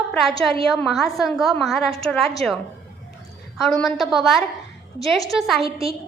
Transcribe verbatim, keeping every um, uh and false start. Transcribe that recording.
प्राचार्य महासंघ, महाराष्ट्र राज्य. हनुमंत पवार, ज्येष्ठ साहित्यिक.